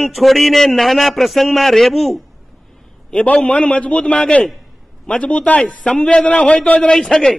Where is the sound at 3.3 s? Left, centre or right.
Centre.